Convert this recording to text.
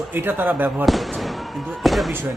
এটা তারা ব্যবহার করছে, কিন্তু এটা বিষয়।